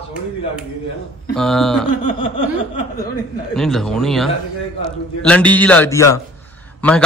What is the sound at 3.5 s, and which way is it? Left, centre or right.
A man's voice, centre.